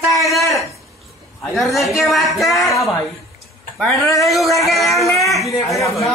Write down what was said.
इधर इधर देख के बात कर। भाई। बैठ रहे घर के सामने।